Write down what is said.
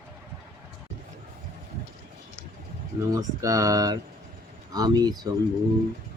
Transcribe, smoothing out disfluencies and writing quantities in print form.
নমস্কার, আমি শম্ভু।